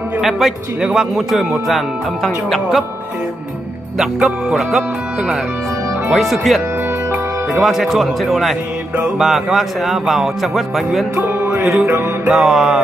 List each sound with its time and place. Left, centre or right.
0.2 s a man's voice: centre
4.0 s music: centre
6.1 s speech: centre
7.6 s speech: centre
11.2 s music: right
11.6 s speech: centre